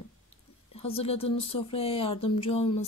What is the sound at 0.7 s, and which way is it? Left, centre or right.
Speech, centre.